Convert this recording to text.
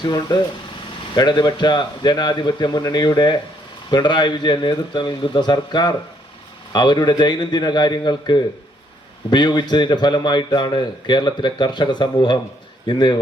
കൊണ്ട് ഇടതുപക്ഷ ജനാധിപത്യ മുന്നണിയുടെ പിണറായി വിജയൻ നേതൃത്വം നൽകുന്ന സർക്കാർ അവരുടെ ദൈനംദിന കാര്യങ്ങൾക്ക് ഉപയോഗിച്ചതിന്റെ ഫലമായിട്ടാണ് കേരളത്തിലെ കർഷക സമൂഹം ഇന്ന്.